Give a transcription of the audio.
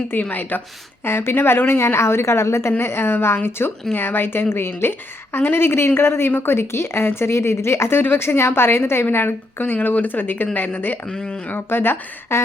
തീമായിട്ടോ. പിന്നെ ബലൂണ് ഞാൻ ആ ഒരു കളറിൽ തന്നെ വാങ്ങിച്ചു, വൈറ്റ് ആൻഡ് ഗ്രീനിൽ. അങ്ങനെ ഒരു ഗ്രീൻ കളർ തീമൊക്കെ ഒരുക്കി ചെറിയ രീതിയിൽ. അത് ഒരുപക്ഷെ ഞാൻ പറയുന്ന ടൈമിനായിരിക്കും നിങ്ങൾ പോലും ശ്രദ്ധിക്കുന്നുണ്ടായിരുന്നത്. അപ്പോൾ ഇതാ.